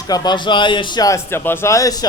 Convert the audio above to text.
Бажає щастя, бажає щастя.